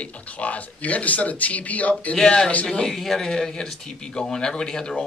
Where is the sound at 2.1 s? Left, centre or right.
Centre.